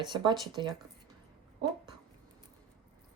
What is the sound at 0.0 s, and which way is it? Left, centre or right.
Speech, centre.